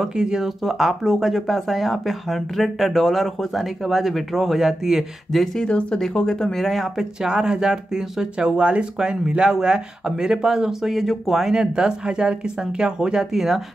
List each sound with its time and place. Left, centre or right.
0.0 s speech: centre
5.3 s speech: centre
5.7 s speech: left
6.5 s speech: centre